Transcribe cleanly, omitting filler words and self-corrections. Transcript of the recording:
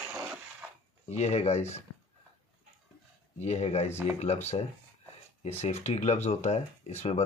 ये है गाइस, ये ग्लव्स है, ये सेफ्टी ग्लव्स होता है। इसमें।